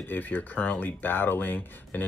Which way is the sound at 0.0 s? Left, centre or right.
Left.